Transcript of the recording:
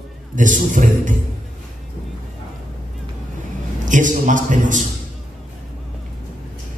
de su frente. Y es lo más penoso.